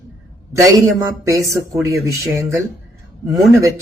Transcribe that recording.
தைரியமா பேசக்கூடிய விஷயங்கள் முன்.